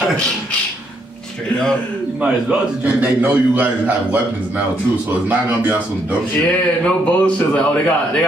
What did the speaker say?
Straight up. You might as well just jump. And they know you guys have weapons now too, so it's not gonna be on some dumb shit. Yeah, no bullshit. Like, oh, they got.